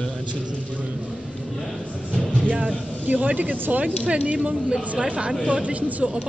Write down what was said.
Einschätzen? Ja, die heutige Zeugenvernehmung mit zwei Verantwortlichen zur